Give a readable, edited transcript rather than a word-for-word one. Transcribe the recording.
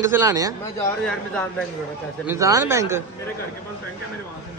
से लाने हैं। मैं जा रहा हूँ यार मिजान बैंक में पैसे। मिजान बैंक मेरे घर के पास बैंक है, मेरे वहाँ से।